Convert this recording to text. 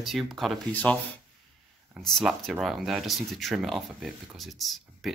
Tube, cut a piece off and slapped it right on there. I just need to trim it off a bit because it's a bit